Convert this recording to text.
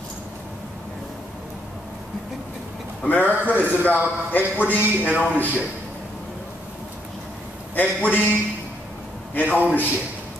America is about equity and ownership. Equity and ownership.